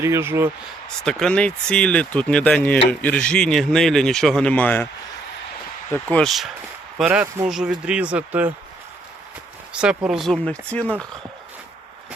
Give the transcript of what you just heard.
Ріжу. Стакани цілі, тут ніде ні іржі, ні гнилі, нічого немає. Також перед можу відрізати. Все по розумних цінах.